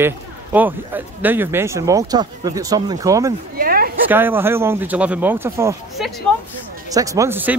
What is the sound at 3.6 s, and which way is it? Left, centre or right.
Speech, right.